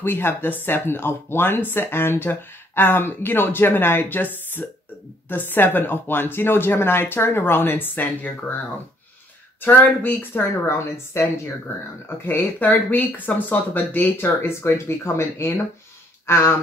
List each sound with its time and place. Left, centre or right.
0.0 s speech: left
9.6 s speech: left